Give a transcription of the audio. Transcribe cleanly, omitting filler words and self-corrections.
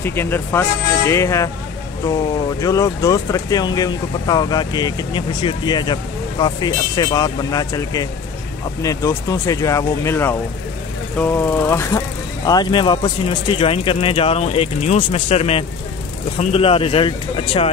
के अंदर first day है, तो जो लोग दोस्त रखते होंगे उनको पता होगा कि कितनी खुशी होती है जब काफ़ी अरसे बाद बंदा चल के अपने दोस्तों से जो है वो मिल रहा हो। तो आज मैं वापस यूनिवर्सिटी ज्वाइन करने जा रहा हूँ एक न्यू सेमेस्टर में। अल्हम्दुलिल्लाह रिज़ल्ट अच्छा।